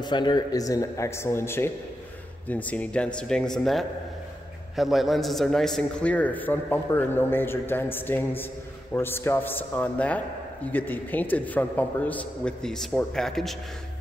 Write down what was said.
Fender is in excellent shape. Didn't see any dents or dings on that. Headlight lenses are nice and clear. Front bumper, no major dents, dings, or scuffs on that. You get the painted front bumpers with the sport package.